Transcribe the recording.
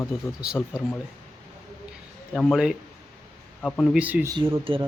मदत होतो सल्फरमुळे. त्यामुळे आपण 20-20-0-13.